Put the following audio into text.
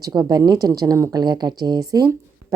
కొబ్బరిని చిన్న చిన్న ముక్కలుగా కట్ చేసి.